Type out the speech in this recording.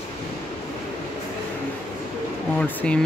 और सेम।